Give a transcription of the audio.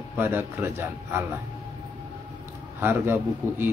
Pada Kerajaan Allah. Harga buku.